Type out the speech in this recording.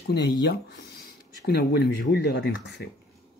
شكون هو المجهول اللي غادي نقصيو؟